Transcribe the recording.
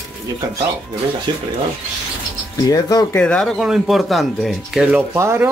Yo encantado, que venga siempre, claro. Y eso, quedaros con lo importante, que los pájaros.